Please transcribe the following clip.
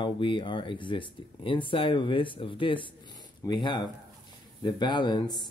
We are existing. Inside of this, we have the balance.